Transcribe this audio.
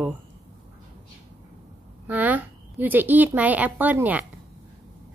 ฮะ you จะ eat ไหมแอปเปิลเนี่ย